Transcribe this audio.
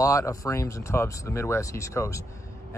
Lot of frames and tubs to the Midwest, East Coast.